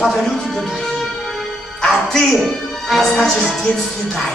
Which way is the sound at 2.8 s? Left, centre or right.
Centre.